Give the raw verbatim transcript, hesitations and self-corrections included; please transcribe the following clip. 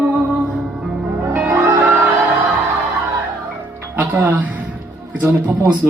아까 그 전에 퍼포먼스.